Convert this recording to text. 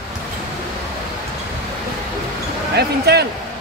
Ayo Vincent.